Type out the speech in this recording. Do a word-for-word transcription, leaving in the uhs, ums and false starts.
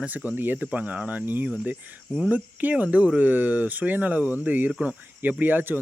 மனசுக்கு வந்து ஏற்றுப்பாங்க. ஆனால் நீ வந்து உனக்கே வந்து ஒரு சுயநலவு வந்து இருக்கணும். எப்படியாச்சும்.